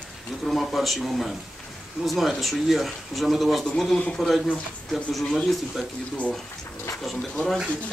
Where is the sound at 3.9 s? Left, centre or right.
Centre.